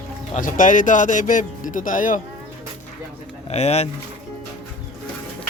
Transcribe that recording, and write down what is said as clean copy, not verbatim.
Pasok tayo dito, Ate Ebeb. Dito tayo. Ayan.